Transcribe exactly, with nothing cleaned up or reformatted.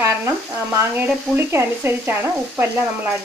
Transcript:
കാരണം മാങ്ങയുടെ പുളിക്കനുസരിച്ചാണ് ഉപ്പെല്ലാം നമ്മൾ.